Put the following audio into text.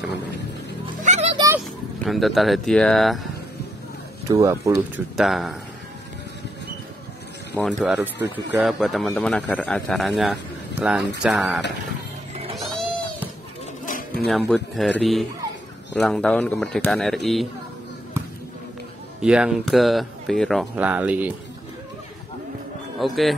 teman-teman. Total hadiah 20 juta. Mohon doa restu juga buat teman-teman agar acaranya lancar. Menyambut hari ulang tahun kemerdekaan RI yang ke piro lali. Oke.